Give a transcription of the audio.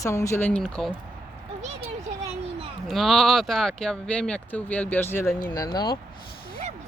Samą zieleninką. Uwielbiam zieleninę. No tak, ja wiem, jak ty uwielbiasz zieleninę, no.